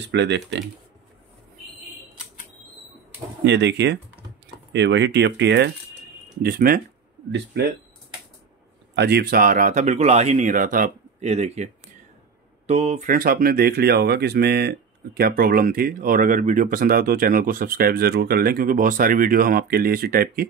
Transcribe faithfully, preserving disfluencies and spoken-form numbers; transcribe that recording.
Display देखते हैं। ये देखिए, ये वही T F T है जिसमें डिस्प्ले अजीब सा आ रहा था, बिल्कुल आ ही नहीं रहा था। ये देखिए। तो फ्रेंड्स, आपने देख लिया होगा कि इसमें क्या प्रॉब्लम थी। और अगर वीडियो पसंद आए तो चैनल को सब्सक्राइब ज़रूर कर लें, क्योंकि बहुत सारी वीडियो हम आपके लिए इसी टाइप की।